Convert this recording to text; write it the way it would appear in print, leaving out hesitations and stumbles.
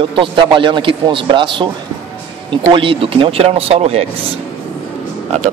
Eu tô trabalhando aqui com os braços encolhidos, que nem um Tiranossauro Rex. Ah, tá.